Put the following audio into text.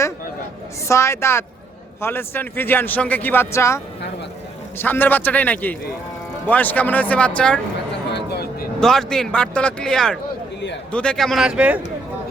6 দাঁত, Holstein Friesian. সঙ্গে কি বাচ্চা? সামনের বাচ্চাটাই নাকি? বয়স কেমন হয়েছে বাচ্চার? 10 দিন। বাটতলা ক্লিয়ার। দুধে কেমন আসবে?